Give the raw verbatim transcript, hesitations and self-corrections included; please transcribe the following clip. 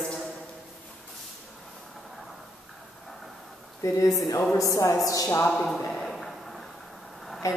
That is an oversized shopping bag. And